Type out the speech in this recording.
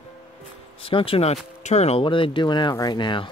Skunks are nocturnal. What are they doing out right now?